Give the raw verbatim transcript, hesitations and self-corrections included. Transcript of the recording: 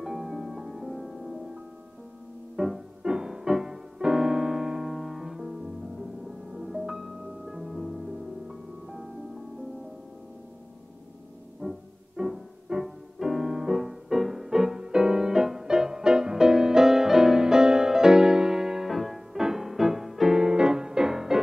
(no speech)